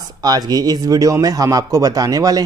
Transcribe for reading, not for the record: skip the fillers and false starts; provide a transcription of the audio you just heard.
आज की इस वीडियो में हम आपको बताने वाले।